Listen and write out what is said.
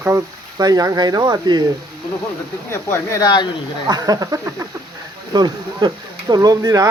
เขาใส่หยังให้เนาะติ คนละคนก็ตึกเมียปล่อยเมียด่าอยู่นี่ก็ได้ ต้นลมนี่นะ